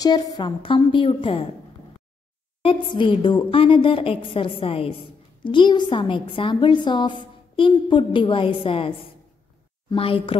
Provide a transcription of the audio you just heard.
From computer. Let's we do another exercise. Give some examples of input devices. Micro.